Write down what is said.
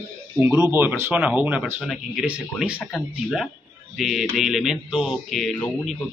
Un grupo de personas o una persona que ingrese con esa cantidad de elementos que lo único